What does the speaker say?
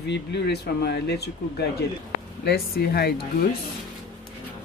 Blu-rays from our electrical gadget. Let's see how it goes.